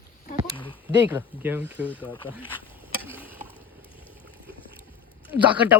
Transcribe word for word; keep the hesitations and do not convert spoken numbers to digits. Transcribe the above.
दे इकडं. गेम खेळतो आता. झाकण.